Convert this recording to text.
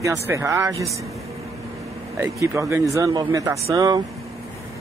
Tem as ferragens, a equipe organizando movimentação.